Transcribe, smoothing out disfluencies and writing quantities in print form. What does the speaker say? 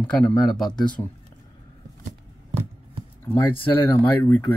I'm kind of mad about this one. I might sell it, I might regret.